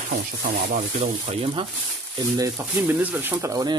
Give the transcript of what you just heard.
ونشوفها مع بعض كده ونقيمها. التقييم بالنسبة للشنطه الأولانية.